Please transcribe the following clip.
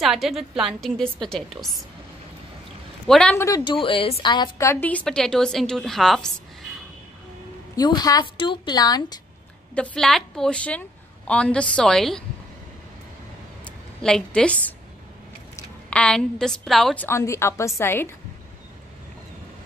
Started with planting these potatoes. What I'm going to do is I have cut these potatoes into halves. You have to plant the flat portion on the soil like this and the sprouts on the upper side.